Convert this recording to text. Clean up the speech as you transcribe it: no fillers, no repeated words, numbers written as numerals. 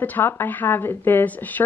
At the top, I have this shirt.